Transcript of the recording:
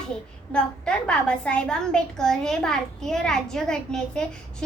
आहे. डॉक्टर बाबासाहेब आंबेडकर हे भारतीय राज्यघटनेचे.